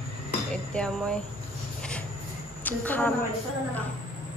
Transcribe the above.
এতিয়া মই খাম।